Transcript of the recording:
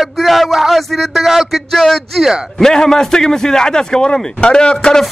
Gudaha waxaas yidhi dagaalka joojiya. Mee hamaastegi mise idaacaddaas ka warrami? Aree qaraf.